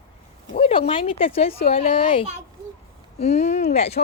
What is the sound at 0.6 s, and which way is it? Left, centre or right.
Speech, left.